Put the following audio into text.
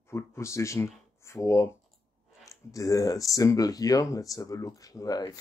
put position for the symbol here. Let's have a look like.